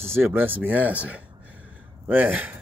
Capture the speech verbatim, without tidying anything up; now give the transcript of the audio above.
Sincere blessing be answered. Man.